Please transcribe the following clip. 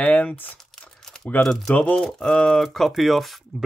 And we got a double copy of